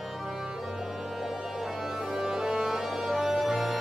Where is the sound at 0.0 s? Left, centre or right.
Centre.